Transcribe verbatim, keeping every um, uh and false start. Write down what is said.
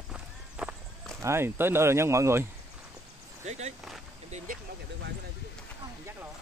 Đấy, tới nơi rồi nha mọi người. Đi đi. Em đi em dắt máu kẹp đi qua cái đây. Em dắt lo.